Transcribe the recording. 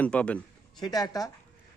পাবেন। সেটা একটা।